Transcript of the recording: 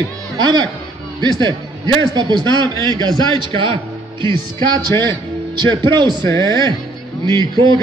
Ampak, veste, jaz pa poznam enega zajčka, ki skače, čeprav se nikogar.